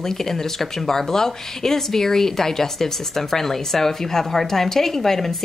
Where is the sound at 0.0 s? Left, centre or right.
Centre.